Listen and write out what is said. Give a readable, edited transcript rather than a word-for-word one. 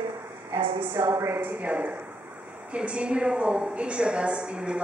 As we celebrate together. Continue to hold each of us in your